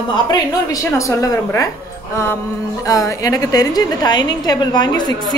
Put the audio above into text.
அப்புறம் இன்னொரு விஷயம் நான் சொல்ல விரும்புகிறேன். எனக்கு தெரிஞ்சு இந்த டைனிங் டேபிள் வாங்கி 6